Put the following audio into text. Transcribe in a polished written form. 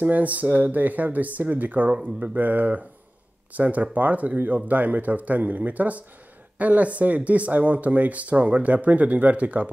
Specimens, they have this cylindrical center part of diameter of 10 millimeters, and let's say this I want to make stronger. They are printed in vertical.